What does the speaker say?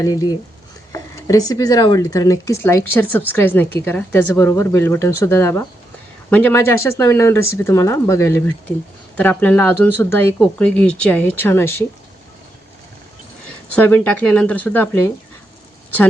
आलेली आहे. रेसिपी जर आवडली तर नक्कीच like, share, subscribe नक्की करा. त्याचबरोबर बेल बटनसुद्धा दाबा, म्हणजे माझ्या अशाच नवीन नवीन रेसिपी तुम्हाला बघायला भेटतील. तर आपल्याला अजूनसुद्धा एक उकळी घ्यायची आहे छान अशी. सोयाबीन टाकल्यानंतरसुद्धा आपले छान.